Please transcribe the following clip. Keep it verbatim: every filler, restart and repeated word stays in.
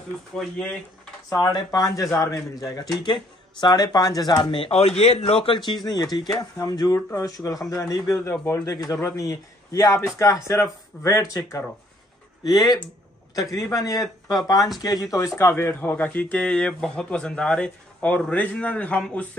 उसको ये साढ़े पाँच हजार में मिल जाएगा, ठीक है, साढ़े पाँच हजार में। और ये लोकल चीज़ नहीं है, ठीक है, हम झूठ शुक्र अल्हम्दुलिल्लाह नहीं बोलते, बोलने की ज़रूरत नहीं है। ये आप इसका सिर्फ वेट चेक करो, ये तकरीबन ये पाँच के जी तो इसका वेट होगा, क्योंकि ये बहुत वजनदार है। और ओरिजिनल हम उससे।